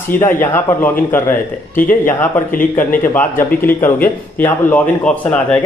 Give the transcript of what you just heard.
सीधा यहाँ पर लॉगिन कर रहे थे, ठीक है। यहाँ पर क्लिक करने के बाद जब भी क्लिक करोगे तो यहाँ पर लॉगिन का ऑप्शन आ जाएगा।